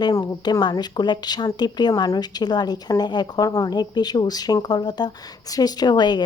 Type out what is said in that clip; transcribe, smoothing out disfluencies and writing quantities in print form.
মধ্যে মানুষগুলো একটা শান্তিপ্রিয় মানুষ ছিল, আর এখানে এখন অনেক বেশি উচ্ছৃঙ্খলতা সৃষ্টি হয়ে গেছে।